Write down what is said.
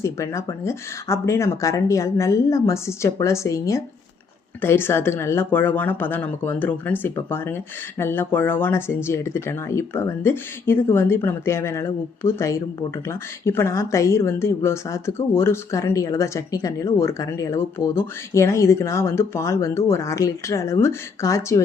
இப்போ என்ன பண்ணுங்கள், அப்படியே நம்ம கரண்டியால் நல்லா மசிச்ச போல் செய்யுங்க. தயிர் சாதத்துக்கு நல்லா குழவான பதம் நமக்கு வந்துடும் ஃப்ரெண்ட்ஸ். இப்போ பாருங்கள், நல்லா குழவாக நான் செஞ்சு எடுத்துட்டேன்னா இப்போ வந்து இதுக்கு வந்து இப்போ நம்ம தேவையான அளவு உப்பு தயிரும் போட்டுக்கலாம். இப்போ நான் தயிர் வந்து இவ்வளோ சாதத்துக்கு ஒரு கரண்டி அளவு தான், சட்னி கரண்டி அளவு ஒரு கரண்டி அளவு போதும். ஏன்னா இதுக்கு நான் வந்து பால் வந்து ஒரு 1/2 லிட்டர் அளவு காய்ச்சி.